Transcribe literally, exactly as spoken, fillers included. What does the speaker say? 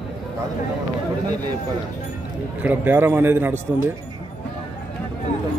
ఇక్కడ బేరం అనేది నడుస్తుంది.